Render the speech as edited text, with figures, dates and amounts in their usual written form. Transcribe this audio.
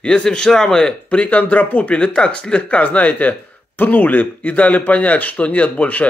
Если вчера мы прикондрапупили так слегка, знаете, пнули и дали понять, что нет больше